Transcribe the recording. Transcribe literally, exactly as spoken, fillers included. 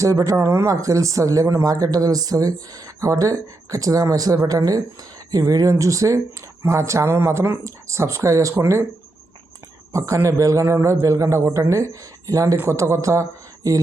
పెట్టడం వల్ల మాకు తెలుస్తుంది, లేకుంటే మాకెట్లా తెలుస్తుంది? కాబట్టి ఖచ్చితంగా మెసేజ్ పెట్టండి. ఈ వీడియోని చూసి మా ఛానల్ మాత్రం సబ్స్క్రైబ్ చేసుకోండి. పక్కనే బెల్ గంట ఉంటుంది, బెల్ గంట కొట్టండి. ఇలాంటి కొత్త కొత్త ఈ.